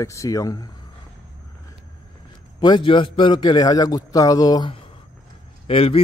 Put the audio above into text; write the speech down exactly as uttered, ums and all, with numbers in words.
Pues yo espero que les haya gustado el video.